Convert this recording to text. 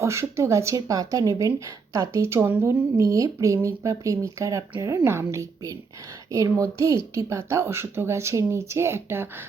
অশ্বত্থ গাছের পাতা নেবেন, তাতে চন্দন নিয়ে প্রেমিক বা প্রেমিকার আপনারা নাম লিখবেন। এর মধ্যে একটি পাতা অশ্বত্থ গাছের নিচে একটা